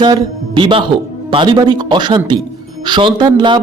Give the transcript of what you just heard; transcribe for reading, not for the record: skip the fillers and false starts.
বিবাহ, পারিবারিক অশান্তি, সন্তান লাভ।